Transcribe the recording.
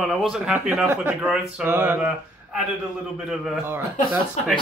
I wasn't happy enough with the growth, so I've added a little bit of a All right, that's cool.